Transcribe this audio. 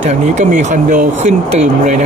แถวนี้ก็มีคอนโดขึ้นตื่มเลยนะ